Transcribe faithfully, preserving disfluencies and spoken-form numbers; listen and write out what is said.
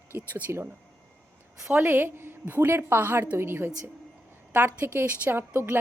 কিচ্ছু ছিল না। ফলে ভুলের পাহাড় তৈরি হয়েছে, তার থেকে এসছে আত্মগ্লানি।